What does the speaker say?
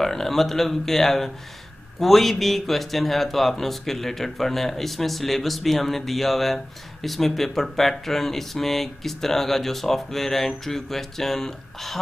पढ़ना है। मतलब कि कोई भी क्वेश्चन है तो आपने उसके रिलेटेड पढ़ना है। इसमें सिलेबस भी हमने दिया हुआ है, इसमें पेपर पैटर्न, इसमें किस तरह का जो सॉफ्टवेयर है, इंटरव्यू क्वेश्चन,